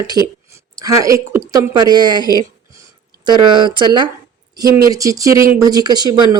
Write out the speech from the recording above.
हा एक उत्तम पर्याय आहे. तर चला, ही मिरचीची रिंग भजी कशी बनव.